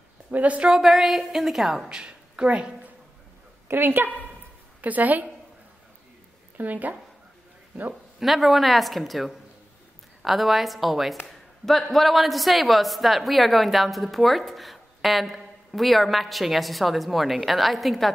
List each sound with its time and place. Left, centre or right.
0.3 s a woman's voice: right
0.7 s a woman's voice: centre
3.6 s a woman's voice: right
6.6 s a woman's voice: right
8.2 s a woman's voice: centre
11.2 s a sound: centre
11.9 s a woman's voice: centre